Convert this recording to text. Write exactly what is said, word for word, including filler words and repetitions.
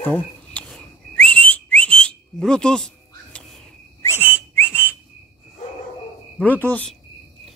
Então, Brutus! Brutus!